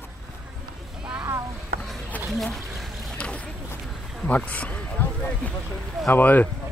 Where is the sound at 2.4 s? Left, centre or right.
Centre.